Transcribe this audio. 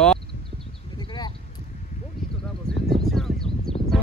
ボギーとダボ全然違うよ。